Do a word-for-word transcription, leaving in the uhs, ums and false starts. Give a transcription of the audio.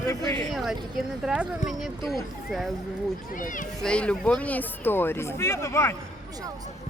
Зрозуміла, тільки не треба мені тут це озвучувати. Свої любовні історії. Спину, Вань!